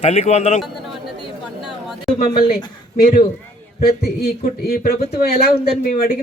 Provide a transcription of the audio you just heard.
తల్లికి వందనం. మమ్మల్ని మీరు ప్రతి ఈ ప్రభుత్వం ఎలా ఉందని మేము అడిగిన.